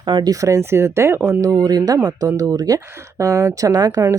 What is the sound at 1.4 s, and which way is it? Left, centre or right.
Speech, right.